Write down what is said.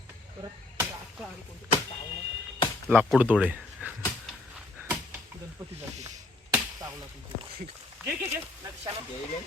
लाकूड तोडे.